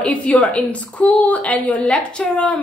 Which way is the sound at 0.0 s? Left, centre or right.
Left.